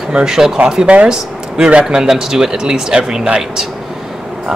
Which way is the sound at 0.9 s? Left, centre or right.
Right.